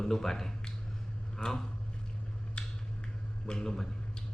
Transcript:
ดูบัดนี้ เอา เบิ่งดูบัดนี้